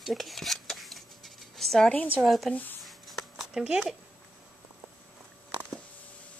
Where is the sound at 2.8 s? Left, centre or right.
Centre.